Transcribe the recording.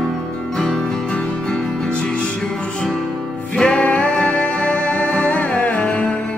Dziś już wiem.